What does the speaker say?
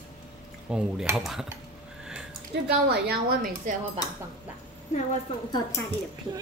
我很无聊吧？就跟我一样，我每次也会把它放大。那会放到大力的屁。